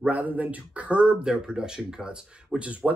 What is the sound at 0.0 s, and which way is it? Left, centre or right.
Speech, right.